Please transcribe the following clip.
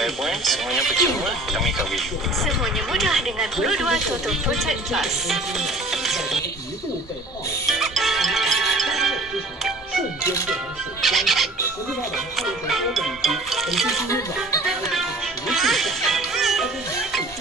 Points, semuanya percuma, kami cover you. Semuanya mudah dengan Perodua Total Protect Plus. 一度被暴雨冲沙漠之城瞬间变成水乡。根据报道呢，阿联酋多个地区从星期一晚上开始是持续下大雨，而且雨势。